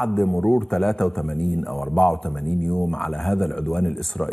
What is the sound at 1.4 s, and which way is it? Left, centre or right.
Speech, centre.